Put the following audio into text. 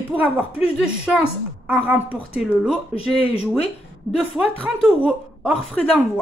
Pour avoir plus de chance à remporter le lot, j'ai joué deux fois 30 euros hors frais d'envoi.